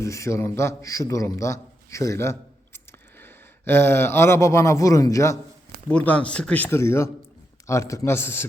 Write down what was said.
Pozisyonunda şu durumda şöyle. Araba bana vurunca buradan sıkıştırıyor. Artık nasıl